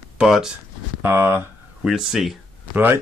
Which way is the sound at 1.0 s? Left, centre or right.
Right.